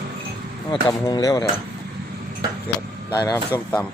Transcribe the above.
โอ้ตำฮงเร็วเถอะ เกือบได้แล้วครับส้มตำ